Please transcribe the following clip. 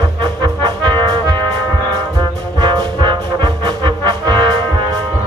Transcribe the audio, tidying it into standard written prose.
(no speech)